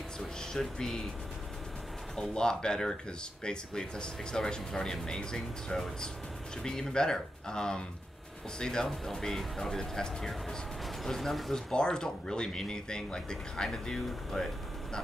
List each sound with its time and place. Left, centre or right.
0.4 s speech: centre
2.1 s speech: left